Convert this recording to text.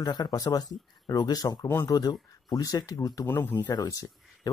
রাখার পাশাপাশি রোগের সংক্রমণ রোধেও পুলিশের একটি গুরুত্বপূর্ণ ভূমিকা রয়েছে। এবং।